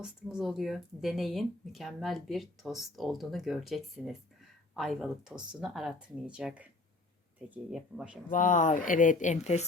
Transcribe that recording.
Tostumuz oluyor. Deneyin, mükemmel bir tost olduğunu göreceksiniz. Ayvalık tostunu aratmayacak. Peki yapım aşaması. Wow, evet, enfes.